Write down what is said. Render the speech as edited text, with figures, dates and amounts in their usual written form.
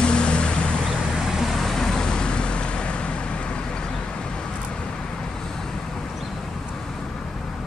(no speech)